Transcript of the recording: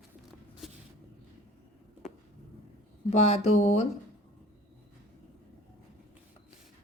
বাদল।